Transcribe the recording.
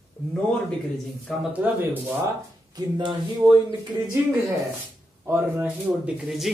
Nor decreasing का मतलब ये हुआ कि न ही वो इंक्रीजिंग है और न ही वो डिक्रीजिंग।